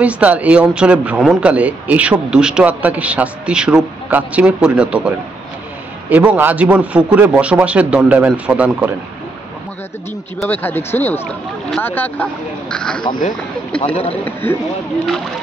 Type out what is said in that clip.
তার এই অঞ্চলে ভ্রমণকালে এইসব দুষ্ট আত্মাকে শাস্তিস্বরূপ কাচ্চিমে পরিণত করেন এবং আজীবন পুকুরে বসবাসের দণ্ডায়মান প্রদান করেন। ডিম কিভাবে খায় দেখছো নি অবস্থা? খা খা খা।